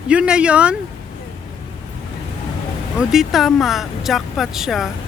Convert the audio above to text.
Yun na yon? O di tama, jackpot siya.